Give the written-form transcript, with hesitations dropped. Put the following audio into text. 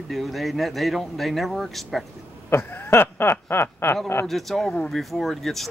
Do they never expect it. In other words, it's over before it gets.